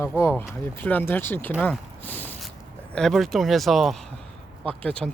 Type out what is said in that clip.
하고 이 핀란드 헬싱키는 애벌동에서 밖에.